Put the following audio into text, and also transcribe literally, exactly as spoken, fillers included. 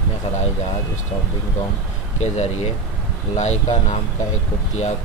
अपने खलाई जहाज़ stomping Dom के ज़रिए लाइका नाम का एक कुतिया।